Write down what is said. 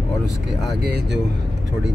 और उसके आगे जो थोड़ी